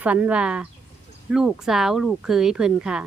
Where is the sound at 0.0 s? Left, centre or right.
Centre.